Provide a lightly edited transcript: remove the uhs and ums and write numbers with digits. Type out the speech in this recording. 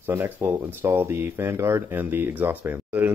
So next we'll install the fan guard and the exhaust fan.